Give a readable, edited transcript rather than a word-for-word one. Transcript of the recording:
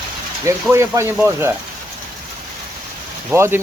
Dziękuję, Panie Boże. Wody.